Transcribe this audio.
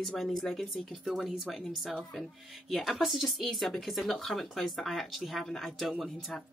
He's wearing these leggings so you can feel when he's wetting himself, and yeah, and plus it's just easier because they're not current clothes that I actually have and that I don't want him to have.